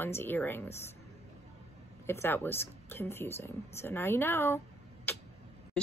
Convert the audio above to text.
Earrings, if that was confusing. So now you know.